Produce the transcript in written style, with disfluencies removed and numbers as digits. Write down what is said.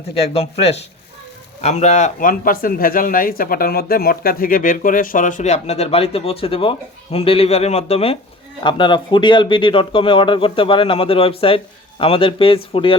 থেকে একদম ফ্রেশ। আমরা 1% ভেজাল নাই চাপাটার মধ্যে। মটকা থেকে বের করে সরাসরি আপনাদের বাড়িতে পৌঁছে দেব হোম ডেলিভারির মাধ্যমে। আপনারা foodialbd.com-এ অর্ডার করতে পারেন, আমাদের ওয়েবসাইট, আমাদের পেজ ফুডিয়াল।